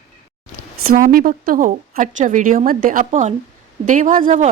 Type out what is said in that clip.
स्वामी भक्त हो, आजच्या व्हिडिओमध्ये आपण देवाजवळ.